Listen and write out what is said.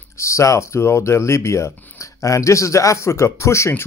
south to all the Libya. And this is the Africa pushing.